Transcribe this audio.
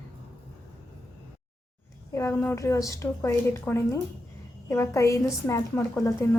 ಇವಾಗ ನೋಡ್ರಿ, ಅಷ್ಟು ಕೊಯ್ದು ಇಟ್ಕೊಂಡಿನಿ. ಇವಾಗ ಕೈಯಿಂದ ಸ್ಮ್ಯಾಚ್ ಮಾಡ್ಕೊಲತ್ತೀನಿ.